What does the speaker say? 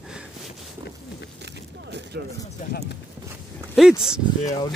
It's.